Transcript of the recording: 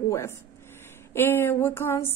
Web. We can.